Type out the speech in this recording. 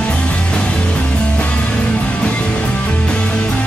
(no speech)